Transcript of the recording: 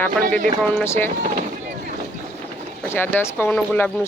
આ પણ 2-2 પાઉન્ડનો છે. પછી આ 10 પાઉન્ડનું ગુલાબનું.